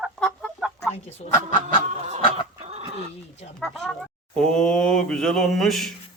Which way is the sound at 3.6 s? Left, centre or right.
Centre.